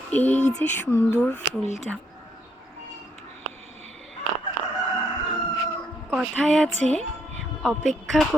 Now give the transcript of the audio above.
এই যে সুন্দর ফুলটা, কথায় আছে অপেক্ষা।